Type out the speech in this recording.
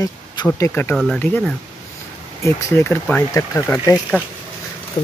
छोटे कट वाला, ठीक है ना, 1 से लेकर 5 तक का कट है इसका। तो।